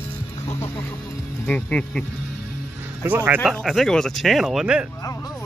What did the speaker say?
I think it was a channel, wasn't it? I don't know.